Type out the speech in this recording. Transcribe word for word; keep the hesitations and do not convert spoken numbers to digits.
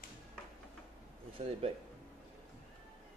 And send it back.